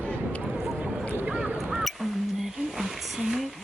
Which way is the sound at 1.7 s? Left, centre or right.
Centre.